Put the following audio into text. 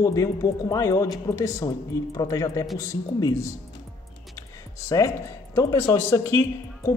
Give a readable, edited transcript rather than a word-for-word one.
Poder um pouco maior de proteção, ele protege até por 5 meses, certo? Então, pessoal, isso aqui.